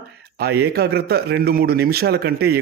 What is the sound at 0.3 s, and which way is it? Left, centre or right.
Speech, right.